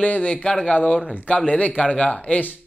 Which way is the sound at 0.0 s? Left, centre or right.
Left.